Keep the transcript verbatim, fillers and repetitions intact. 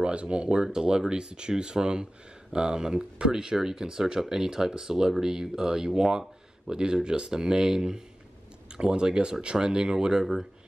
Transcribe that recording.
Otherwise it won't work. Celebrities to choose from. Um, I'm pretty sure you can search up any type of celebrity you, uh, you want, but these are just the main ones I guess are trending or whatever.